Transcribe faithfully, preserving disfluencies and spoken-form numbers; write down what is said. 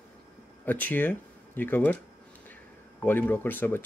अच्छी है ये cover, volume rocker सब अच्छा।